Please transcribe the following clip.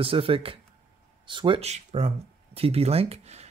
Specific switch from TP-Link.